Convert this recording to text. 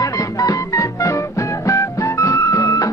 (no speech)